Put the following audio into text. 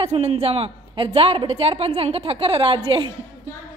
सुणन जावां। अरे जार बठे चार पांच कथा कर राज्य।